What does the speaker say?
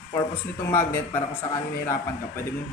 Purpose nitong magnet para kung sakaling nahirapan ka, pwede mong